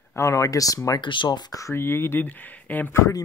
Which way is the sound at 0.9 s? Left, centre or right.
Left.